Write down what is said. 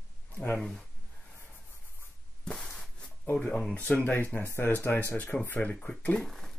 Ordered it on Sunday, now Thursday, so it's come fairly quickly.